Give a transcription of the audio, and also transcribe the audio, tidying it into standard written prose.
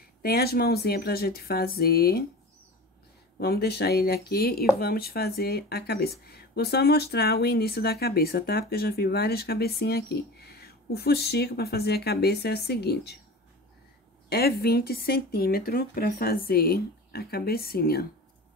Tem as mãozinhas pra gente fazer. Vamos deixar ele aqui e vamos fazer a cabeça. Vou só mostrar o início da cabeça, tá? Porque eu já fiz várias cabecinhas aqui. O fuxico pra fazer a cabeça é o seguinte. É 20 centímetros pra fazer a cabecinha.